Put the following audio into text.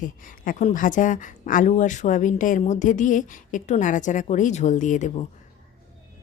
এখন ভাজা আলু আর সোয়াবিনটা এর মধ্যে দিয়ে একটু নাড়াচাড়া করেই ঝোল দিয়ে দেব।